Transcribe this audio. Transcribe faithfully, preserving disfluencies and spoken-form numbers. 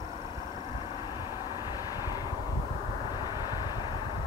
(no speech)